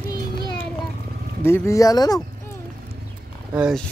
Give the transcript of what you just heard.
ቢቢ እያለ ነው። እሺ።